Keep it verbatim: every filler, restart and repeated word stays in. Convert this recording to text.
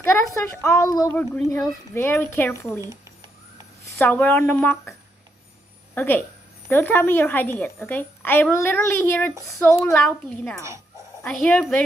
Gotta search all over Green Hills very carefully. Somewhere on the muck. Okay, don't tell me you're hiding it, okay? I literally hear it so loudly now. I hear it very.